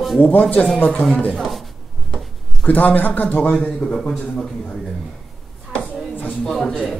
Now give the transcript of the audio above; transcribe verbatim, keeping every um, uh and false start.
오 번째 삼각형인데 그 다음에 한 칸 더 가야 되니까 몇 번째 삼각형이 답이 되는 거야? 사십육 번째.